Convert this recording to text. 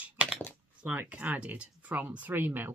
like I did from 3mm.